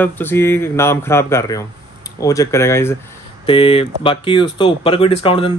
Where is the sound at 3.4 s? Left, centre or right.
Left.